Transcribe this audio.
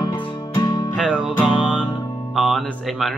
Held on. On is A minor.